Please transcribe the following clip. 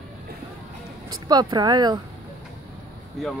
Что-то поправил. Я.